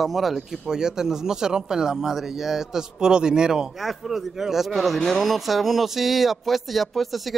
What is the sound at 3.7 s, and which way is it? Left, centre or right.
Speech, centre.